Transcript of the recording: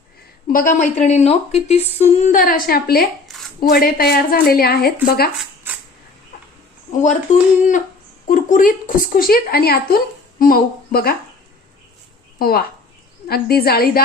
बघा मैत्रिणींनो, किती सुंदर असे आपले वडे तयार झालेले आहेत. बघा, वरतून कुरकुरीत खुसखुशीत आणि आतून मऊ. बघा, वा, अगदी जाळीदार.